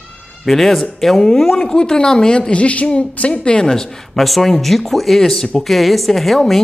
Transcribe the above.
Beleza? É o único treinamento, existem centenas, mas só indico esse, porque esse é realmente